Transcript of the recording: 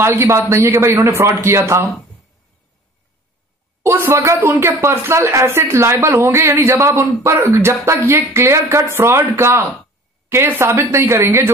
की बात नहीं है कि भाई इन्होंने फ्रॉड किया था, उस वक्त उनके personal asset liable होंगे। यानी जब आप उन पर, जब तक ये clear cut fraud का केस साबित नहीं करेंगे, जो।